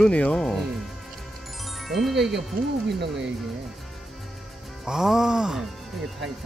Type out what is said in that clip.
그러네요. 예. 여기가 이게 보호하고 있는 거예요, 이게. 아. 네, 이게 다 있어.